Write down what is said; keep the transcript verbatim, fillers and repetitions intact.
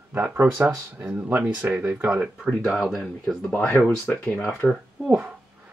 that process. And let me say, they've got it pretty dialed in, because the BIOS that came after, whew,